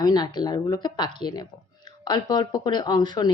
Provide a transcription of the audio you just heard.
আমি নারকেল নাড়ুগুলোকে পাকিয়ে নেব। অল্প অল্প করে অংশ।